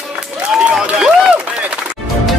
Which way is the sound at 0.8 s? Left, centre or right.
Centre.